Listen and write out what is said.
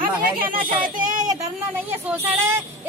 हम ये कहना चाहते हैं, ये धरना नहीं है, शोषण है।